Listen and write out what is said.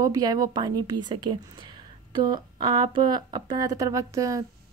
भी आए वो पानी पी सके। तो आप अपना ज़्यादातर वक्त।